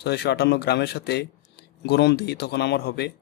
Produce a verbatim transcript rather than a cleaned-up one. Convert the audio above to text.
ছয়শো আটান্ন গ্রামের সাথে গুণন দিই, তখন আমার হবে।